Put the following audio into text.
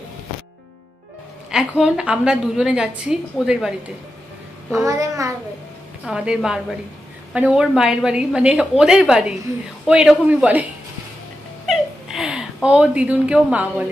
এখন আমরা দুজনে যাচ্ছি ওদের বাড়িতে, আমাদের মার বাড়ি, মানে ওর মায়ের বাড়ি, মানে ওদের বাড়ি। ও এরকমই বলে, ও দিদুনকেও মা বলে।